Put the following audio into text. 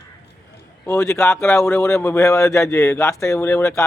ওই যে কাকড়া উড়ে উড়ে যাচ্ছে গাছ থেকে উড়ে উড়ে।